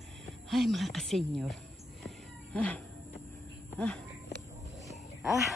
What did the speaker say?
Ay, mga kasenyor. Ah. Ah. Ah.